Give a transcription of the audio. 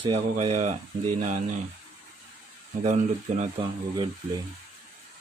Kasi ako kaya hindi na ano eh. Na-download ko na to, Google Play.